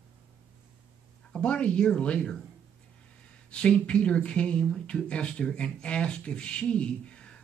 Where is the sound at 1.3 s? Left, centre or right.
Left.